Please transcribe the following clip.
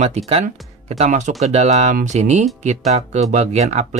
Matikan, kita masuk ke dalam sini, kita ke bagian